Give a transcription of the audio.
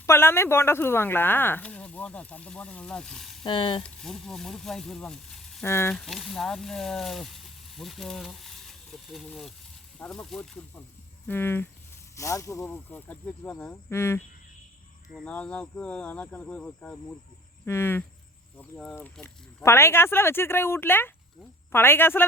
இப்போ எல்லாமே போண்டா சுடுவாங்களா? போண்டா, சந்தை போண்டா நல்லா இருக்கும். முறுக்கு வாங்கிட்டு வருவாங்க. முறுக்கு நாரில் முறுக்கு தரமாக கோர்த்து கொடுப்பாங்க. நாருக்கு கட்டி வச்சுருவாங்க. ஒரு 4 நாளுக்கு அணக்கணக்கு முறுக்கு. அப்படி. பழைய காசுலாம் வச்சிருக்கிற வீட்டில்? பழைய காசுலாம்.